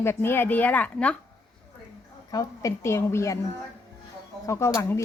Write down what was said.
แบบนี้อะดีแล้วล่ะเนาะ เขาเป็นเตียงเวียน เขาก็หวังดี